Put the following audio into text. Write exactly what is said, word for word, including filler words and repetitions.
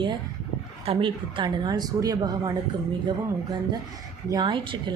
தமிழ் புத்தாண்டு நாள் சூரிய பகவானுக்கு மிகவும் உகந்த ஞாயிற்றுக்கிழமை.